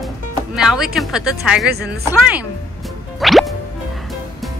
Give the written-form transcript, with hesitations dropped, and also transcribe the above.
Now we can put the tigers in the slime.